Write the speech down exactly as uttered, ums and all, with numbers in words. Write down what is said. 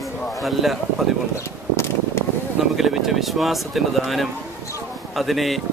നല്ല പതിവുണ്ട്. നമുക്ക് ലഭിച്ച വിശ്വാസത്തിന്റെ ദാനം അതിനെ.